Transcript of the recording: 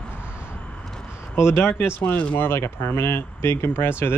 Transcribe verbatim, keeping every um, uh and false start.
Well, the Darkness one is more of like a permanent big compressor.